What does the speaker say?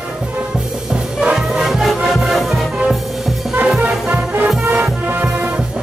(no speech)